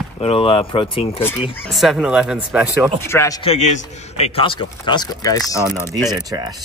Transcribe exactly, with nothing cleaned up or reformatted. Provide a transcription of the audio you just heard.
Little uh, protein cookie. seven eleven special. Trash cookies. Hey, Costco, Costco, guys. Oh no, these hey. are trash.